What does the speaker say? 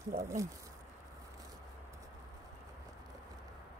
Darling.